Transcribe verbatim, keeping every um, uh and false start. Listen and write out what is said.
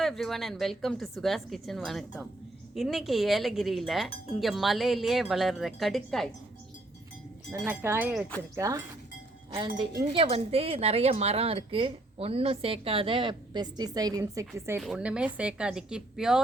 Everyone and welcome to Suga's Kitchen. வணக்கம். இன்றைக்கி ஏலகிரியில் இங்கே மலையிலேயே வளர்கிற கடுக்காய் நல்லா காய வச்சுருக்கா. அண்டு இங்கே வந்து நிறைய மரம் இருக்குது. ஒன்றும் சேர்க்காத பெஸ்டிசைட், இன்செக்டிசைட் ஒன்றுமே சேர்க்காதிக்கு பியோர்.